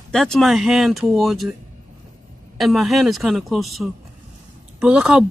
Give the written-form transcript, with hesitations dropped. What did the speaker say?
That's my hand towards it. And my hand is kind of close to. But look how